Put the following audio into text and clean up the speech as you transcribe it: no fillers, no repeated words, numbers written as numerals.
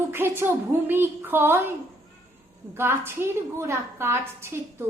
রুখেছ ভূমি ক্ষয়, গাছের গোড়া কাটছে তো।